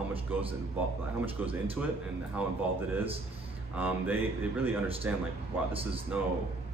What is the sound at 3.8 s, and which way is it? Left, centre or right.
Speech, centre.